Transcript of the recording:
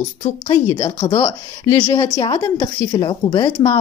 تقيد القضاء لجهة عدم تخفيف العقوبات مع.